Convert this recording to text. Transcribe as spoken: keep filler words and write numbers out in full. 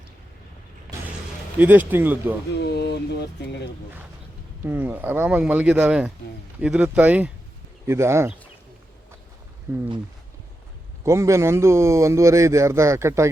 ಇದೆಷ್ಟು ತಿಂಗಳದ್ದು? ಇದು ಒಂದೂವರೆ ತಿಂಗಳಿರ್ಬೋದು. ಹ್ಞೂ, ಆರಾಮಾಗಿ ಮಲಗಿದಾವೆ. ಇದ್ರ ತಾಯಿ ಇದಾ? ಹ್ಞೂ, ಕೊಂಬೇನು ಒಂದು ಒಂದೂವರೆ ಇದೆ, ಅರ್ಧ ಕಟ್ಟಾಗಿ.